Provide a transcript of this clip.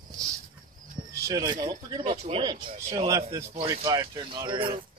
Should have. Don't forget about your winch. Should have left this 45 turn motor in it.